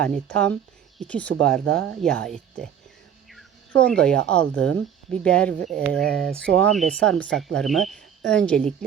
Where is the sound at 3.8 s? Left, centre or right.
Centre.